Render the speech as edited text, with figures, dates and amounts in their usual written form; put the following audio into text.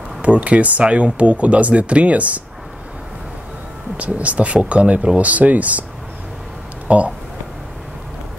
Porque sai um pouco das letrinhas. Está focando aí para vocês. Ó.